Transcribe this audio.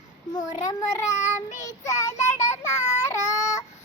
मोर मोर आम्हीच लढणार.